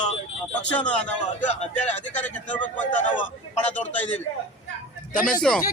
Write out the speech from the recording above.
ಪಕ್ಷವನ್ನು ನಾವು ಅಧಿಕಾರಕ್ಕೆ ತರಬೇಕು ಅಂತ ನಾವು ಪಣ ತೊಡ್ತಾ ಇದ್ದೀವಿ. ತಮ್ಮ ಹೆಸರು?